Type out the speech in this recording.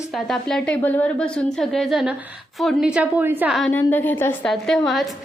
असतात. आपल्या टेबलवर बसून सगळेजण फोडणीच्या पोळीचा आनंद घेत असतात. तेव्हाच.